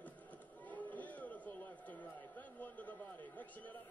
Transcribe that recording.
Beautiful left and right, then one to the body, mixing it up.